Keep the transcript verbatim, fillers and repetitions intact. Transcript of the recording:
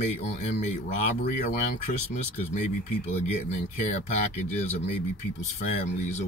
On inmate robbery around Christmas, because maybe people are getting in care packages or maybe people's families or